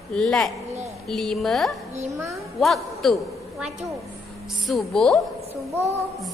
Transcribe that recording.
Lat. Lima. Lima. Waktu. Waktu. Subuh. Subuh.